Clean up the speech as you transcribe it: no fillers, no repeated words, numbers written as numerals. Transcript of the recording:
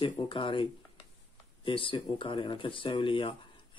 Au carré، dC au carré راه كتساوي ليا.